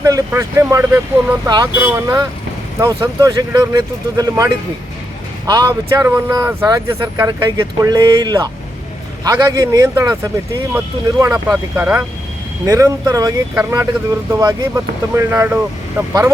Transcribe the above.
ನಲ್ಲಿ ಪ್ರಶ್ನೆ ಮಾಡಬೇಕು ಅನ್ನುವಂಥ ಆಗ್ರಹವನ್ನು ನಾವು ಸಂತೋಷ್ ಹೆಗ್ಡೆಯವರ ನೇತೃತ್ವದಲ್ಲಿ ಮಾಡಿದ್ವಿ. ಆ ವಿಚಾರವನ್ನು ರಾಜ್ಯ ಸರ್ಕಾರ ಕೈಗೆತ್ತಿಕೊಳ್ಳೇ ಇಲ್ಲ. ಹಾಗಾಗಿ ನಿಯಂತ್ರಣ ಸಮಿತಿ ಮತ್ತು ನಿರ್ವಹಣಾ ಪ್ರಾಧಿಕಾರ ನಿರಂತರವಾಗಿ ಕರ್ನಾಟಕದ ವಿರುದ್ಧವಾಗಿ ಮತ್ತು ತಮಿಳುನಾಡು ಪರವಾಗಿ.